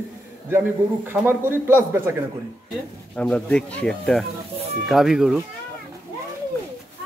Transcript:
যে আমি গরু খামার করি প্লাস বেচা কেনা করি। আমরা দেখছি একটা গাভী গরু।